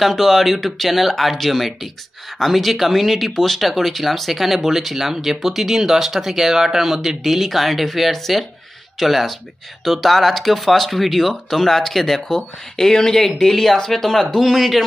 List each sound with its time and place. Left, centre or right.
0.0 s speech: centre
14.5 s speech: centre